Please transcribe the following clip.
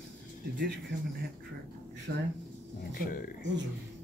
Did this come in that truck thing? Okay. Those are.